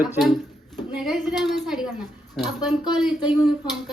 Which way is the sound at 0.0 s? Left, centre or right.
Centre.